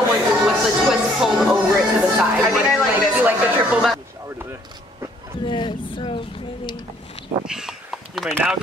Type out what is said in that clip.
With the twist pulled over it to the side. I think I like this. You like the triple bun? Shower today. It's so pretty. You may now.